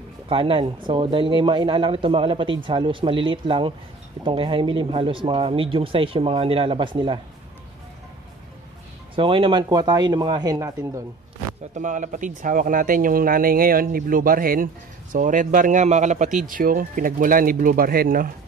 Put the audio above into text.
Kanan. So dahil nga yung mga inaanak nito mga kalapatids, halos maliliit lang. Itong kay Jaime Lim, halos mga medium size yung mga nilalabas nila. So ngayon naman kuha tayo ng mga hen natin doon. So ito mga kalapatids, hawak natin yung nanay ngayon ni Blue Bar Hen. So red bar nga mga kalapatids yung pinagmula ni Blue Bar Hen, no?